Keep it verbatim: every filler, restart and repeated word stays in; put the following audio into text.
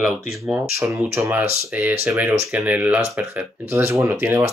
El autismo son mucho más eh, severos que en el Asperger. Entonces, bueno, tiene bastante